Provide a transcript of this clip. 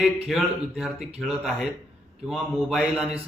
खेळ विद्यार्थी खेळत आहेत किंवा मोबाईल आणि.